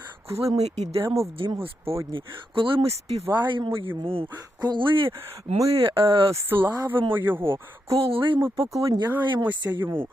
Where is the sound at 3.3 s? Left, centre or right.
Right.